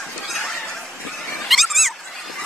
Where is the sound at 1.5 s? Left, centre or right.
Centre.